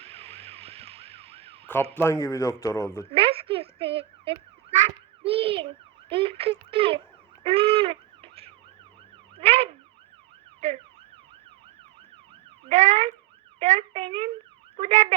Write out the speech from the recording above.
Kaplan gibi doktor oldu. 5 kişi. 1, 2, 3 ve 4. 4 benim. Bu da.